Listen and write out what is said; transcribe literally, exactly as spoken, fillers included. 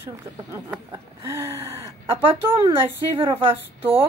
А потом на северо-восток.